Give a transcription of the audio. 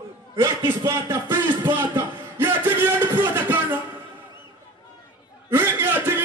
Ratty Sparta, Free Sparta. Yeah, Jiggy on the protocol now. Yeah, Jiggy.